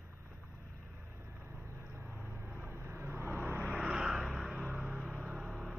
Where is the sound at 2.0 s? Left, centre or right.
Right.